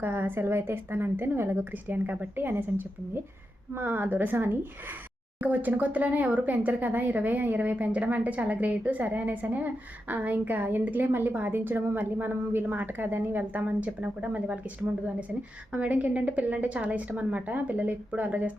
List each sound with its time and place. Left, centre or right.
0.0 s a woman's voice: right
15.7 s speech: right